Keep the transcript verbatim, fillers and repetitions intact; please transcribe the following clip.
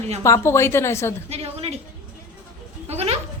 ಪಾಪು ಹೋಯ್ತಾನ ಸದ್. ನಡಿ, ಹೋಗು, ನಡಿ, ಹೋಗುನು.